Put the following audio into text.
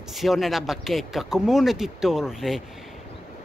La Bacheca, comune di Torre.